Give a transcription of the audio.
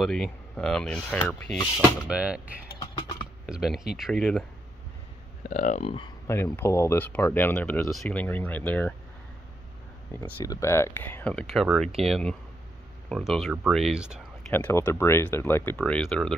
The entire piece on the back has been heat treated. I didn't pull all this part down in there, but there's a sealing ring right there. You can see the back of the cover again, where those are brazed. I can't tell if they're brazed. They're likely brazed, or they're